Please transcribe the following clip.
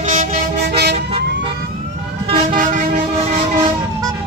(no speech)